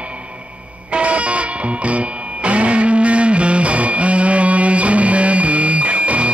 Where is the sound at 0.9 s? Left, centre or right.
Right.